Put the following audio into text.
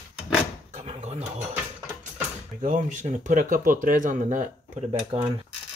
Come on, go in the hole. There we go. I'm just going to put a couple of threads on the nut, put it back on.